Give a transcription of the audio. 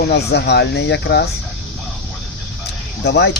У нас загальний якраз. Давайте.